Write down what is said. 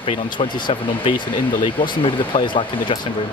Been on 27 unbeaten in the league. What's the mood of the players like in the dressing room?